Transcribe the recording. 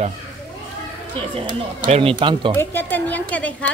Sí, sí, no. Pero ni tanto. Es que tenían que dejar.